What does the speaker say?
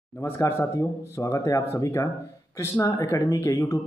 नमस्कार साथियों, स्वागत है आप सभी का कृष्णा एकेडमी के यूट्यूब।